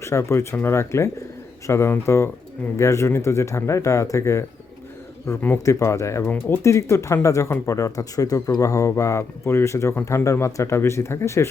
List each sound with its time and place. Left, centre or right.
0.0 s speech: left